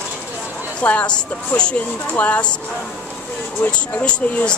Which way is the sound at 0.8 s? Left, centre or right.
Left.